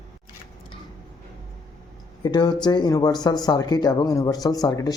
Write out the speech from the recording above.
এটা হচ্ছে universal circuit এবং ইউনিভার্সাল সার্কিটের।